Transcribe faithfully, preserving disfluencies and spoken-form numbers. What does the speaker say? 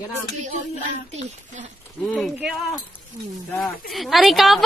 Thank you. Ari ka.